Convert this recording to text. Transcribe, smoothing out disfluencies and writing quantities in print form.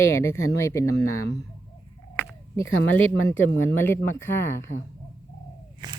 เด้อค่ะหน่วยเป็นน้ำๆนี่ค่ะเมล็ดมันจะเหมือนเมล็ดมะค่าค่ะ